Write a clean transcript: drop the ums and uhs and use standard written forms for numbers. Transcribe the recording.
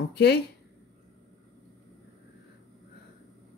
Ok?